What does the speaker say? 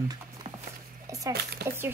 It's your.